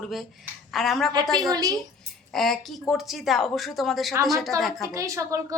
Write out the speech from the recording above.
আর আমরা কোথায় যাচ্ছি, কি করছি তা অবশ্যই তোমাদের সাথে সেটা দেখাবো। সকলকে।